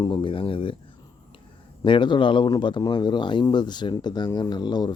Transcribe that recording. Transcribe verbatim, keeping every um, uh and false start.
பூமி தாங்க இது. இந்த இடத்தோட அளவுன்னு பார்த்தோம்னா வெறும் ஐம்பது சென்ட்டு தாங்க. நல்ல ஒரு.